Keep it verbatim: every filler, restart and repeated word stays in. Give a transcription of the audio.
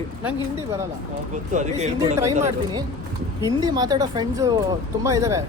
ನಂಗೆ ಹಿಂದಿ ಬರಲ್ಲ. ಗೊತ್ತು, ಅದಕ್ಕೆ. ಹಿಂದಿ ಟ್ರೈ ಮಾಡ್ತೀನಿ. ಹಿಂದಿ ಮಾತಾಡೋ ಫ್ರೆಂಡ್ಸು ತುಂಬ ಇದ್ದಾವೆ.